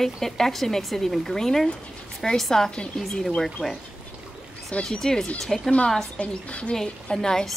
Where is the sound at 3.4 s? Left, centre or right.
Centre.